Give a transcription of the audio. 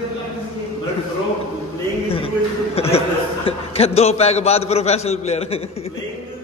क्या दो पैक बाद प्रोफेशनल प्लेयर।